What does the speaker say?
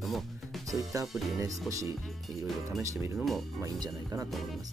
ども、そういったアプリをね、少しいろいろ試してみるのも、いいんじゃないかなと思います。